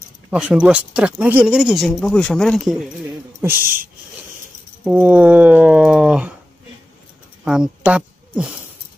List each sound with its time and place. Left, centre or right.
0.3 s speech: centre
4.8 s speech: centre
7.4 s speech: centre